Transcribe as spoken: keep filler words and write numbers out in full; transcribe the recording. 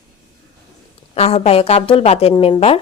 আহ্বায়ক আব্দুল বাতেন মেম্বার।